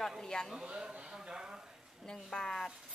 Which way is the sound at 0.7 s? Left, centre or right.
Right.